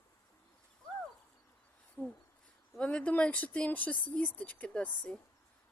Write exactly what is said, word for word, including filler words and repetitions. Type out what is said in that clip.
Фу. Вони думають, що ти їм щось їсточки даси.